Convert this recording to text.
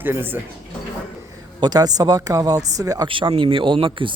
Otel sabah kahvaltısı ve akşam yemeği olmak üzere.